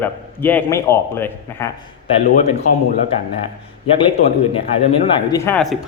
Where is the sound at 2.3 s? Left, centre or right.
Left.